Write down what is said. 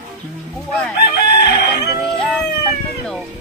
Kuan, gikan diri Pantulo.